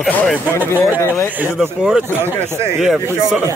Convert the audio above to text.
You're gonna be there a day late? Is it the 4th? I was gonna say. Yeah, please.